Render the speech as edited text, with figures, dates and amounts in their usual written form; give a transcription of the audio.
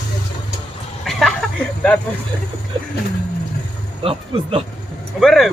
दात. दात पुस, दात. बरं.